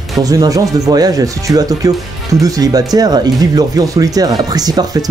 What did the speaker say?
Dans une agence de voyage située à Tokyo. Tous deux célibataires, ils vivent leur vie en solitaire, apprécient parfaitement.